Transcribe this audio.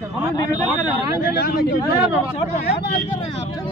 हम लोग निवेदन कर रहे हैं।